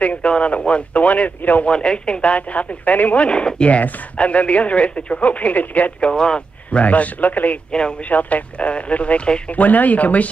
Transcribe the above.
Things going on at once. The one is you don't want anything bad to happen to anyone. Yes. And then the other is that you're hoping that you get to go on. Right. But luckily, you know, Michelle take a little vacation. Well, now you can wish.